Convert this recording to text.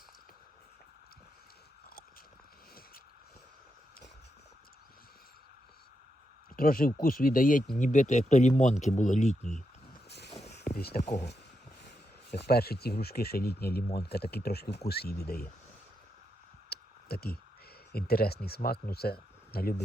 Трошки вкус віддає, нібито як то лімонки було літньої. Десь такого. Як перші ці грушки, ще літня лімонка, такий трошки вкус їй віддає. Такий інтересний смак, ну це на любий.